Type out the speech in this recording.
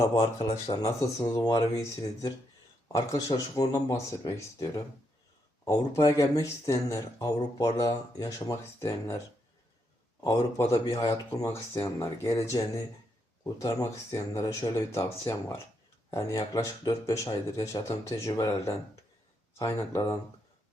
Merhaba arkadaşlar, nasılsınız? Umarım iyisinizdir. Arkadaşlar, şu konudan bahsetmek istiyorum. Avrupa'ya gelmek isteyenler, Avrupa'da yaşamak isteyenler, Avrupa'da bir hayat kurmak isteyenler, geleceğini kurtarmak isteyenlere şöyle bir tavsiyem var. Yani yaklaşık 4-5 aydır yaşadığım tecrübelerden kaynaklanan.